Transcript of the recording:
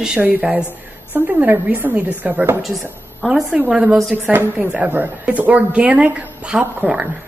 To show you guys something that I recently discovered, which is honestly one of the most exciting things ever. It's organic popcorn.